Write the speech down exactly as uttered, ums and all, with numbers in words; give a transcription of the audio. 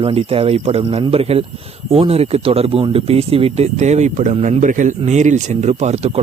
வண்டி தேவைப்படும் நண்பர்கள் ஓனருக்கு தொடர்பு கொண்டு பேசிவிட்டு தேவைப்படும் நண்பர்கள் நேரில் சென்று பார்த்து கொள்ளலாம்.